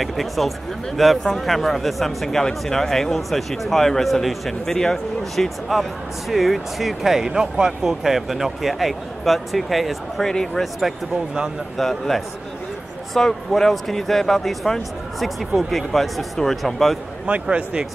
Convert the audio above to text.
Megapixels. The front camera of the Samsung Galaxy Note 8 also shoots high resolution video, shoots up to 2K, not quite 4K of the Nokia 8, but 2K is pretty respectable nonetheless. So what else can you say about these phones? 64 gigabytes of storage on both, microSD.